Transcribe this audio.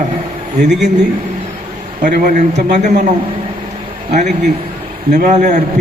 ఎదిగింది. మరి వాళ్ళు ఎంతమంది మనం ఆయనకి నివాళి.